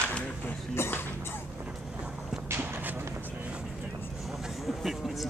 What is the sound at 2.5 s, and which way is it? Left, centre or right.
Walk, right.